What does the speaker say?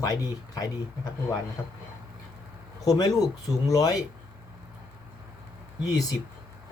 ขายดีขายดีนะครับเมื่อวานนะครับ โคมแม่ลูกสูง120